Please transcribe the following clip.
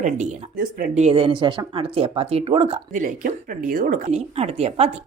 Spread ചെയ്യണം. ഇത് spread ചെയ്തതിന് ശേഷം അടുത്ത ചപ്പാത്തി ഇട്ട് കൊടുക്കാം. ഇതിലേക്കും സ്പ്രെഡ് ചെയ്ത് കൊടുക്കാം. ഇനി അടുത്ത ചപ്പാത്തി.